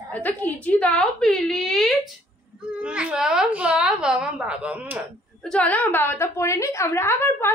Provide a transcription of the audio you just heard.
এত কিচি দাও প্লিজ। আমার বাবা, আমার বাবা। তো চলো, আমার বাবাটা পরে নিক, আমরা আবার।